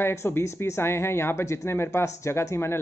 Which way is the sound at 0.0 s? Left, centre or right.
Left.